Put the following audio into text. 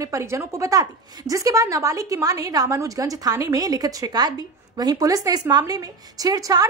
परिजनों को बता दी, जिसके बाद नाबालिग की मां ने रामानुजगंज थाने में लिखित शिकायत दी। वहीं पुलिस ने इस मामले में छेड़छाड़